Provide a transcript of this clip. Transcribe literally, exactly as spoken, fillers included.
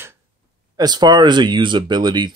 As far as a usability